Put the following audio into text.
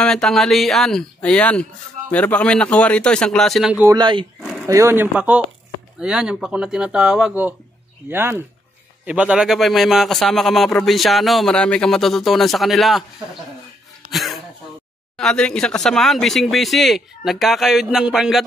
Tanghalian. Ayan. Meron pa kami nakuha rito, isang klase ng gulay. Ayun, yung pako. Ayan, yung pako na tinatawag, oh. Ayan. Iba talaga pa may mga kasama ka mga probinsyano. Marami kang matututunan sa kanila. Ating isang kasamahan, busy-busy. Nagkakayod ng panggat.